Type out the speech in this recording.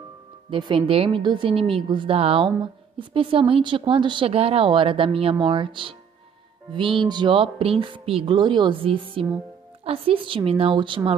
Defender-me dos inimigos da alma, especialmente quando chegar a hora da minha morte. Vinde, ó Príncipe gloriosíssimo, assiste-me na última